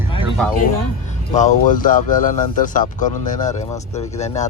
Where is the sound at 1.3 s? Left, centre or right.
Left.